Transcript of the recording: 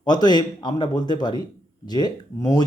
অতএব আমরা বলতে পারি যে।